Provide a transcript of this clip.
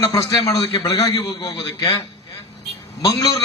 ಪ್ರಶ್ನೆ ಮಾಡೋದಕ್ಕೆ ಬೆಳಗಾವಿ ಹೋಗೋದಕ್ಕೆ, ಮಂಗಳೂರು.